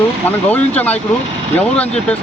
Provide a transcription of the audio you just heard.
మనం గౌరవించే నాయకుడు ఎవరు అని చెప్పేసి.